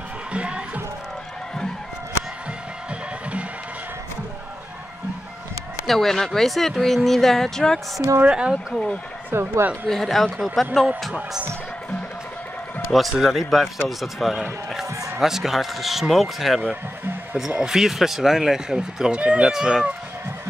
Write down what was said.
No, we're not wasted. We neither had drugs nor alcohol. So, well, we had alcohol, but no drugs. Wat ze daar niet bij vertelt is dat we echt hartstikke hard gesmoked hebben. Dat we al 4 flessen wijn leeg hebben gedronken en dat we